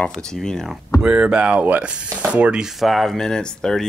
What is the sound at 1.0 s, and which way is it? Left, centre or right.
Speech, centre.